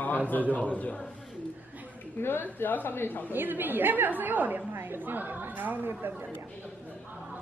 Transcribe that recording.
单车就好了。你说只要上面巧克力。你一直闭眼。没有没有，是因为我连拍，是因为我连拍，然后那个灯比较亮。